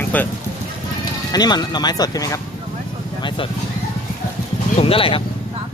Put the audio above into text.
งเปิด อันนี้มันหน่อไม้สดใช่ไหมครับ หน่อไม้สด ถุงเท่าไหร่ครับ?